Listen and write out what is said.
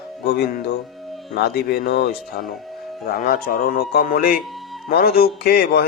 গোবিন্দ না দিবেন স্থান। রাঙা চরণ কমলে মন দুঃখে বহে।